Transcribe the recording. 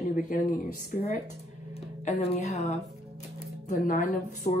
New beginning in your spirit. And then we have the Nine of Swords.